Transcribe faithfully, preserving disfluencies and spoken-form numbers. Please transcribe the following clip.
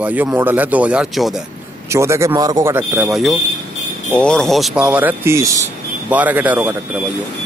भाइयों। मॉडल है दो हज़ार चौदह, चौदह के मार्को का ट्रैक्टर है भाइयों, और हॉर्स पावर है तीस, बारह के टायरों का ट्रैक्टर है भाइयों।